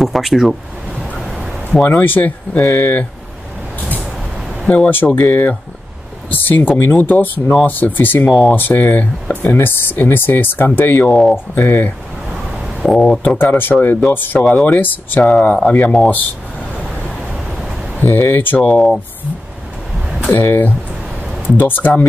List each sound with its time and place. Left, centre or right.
0.0 s speech: centre
1.2 s a sound: centre
1.9 s speech: left
4.6 s speech: centre
8.3 s speech: centre
8.5 s speech: left
12.8 s speech: centre
13.2 s speech: left
18.0 s speech: left
18.6 s speech: centre
20.2 s speech: left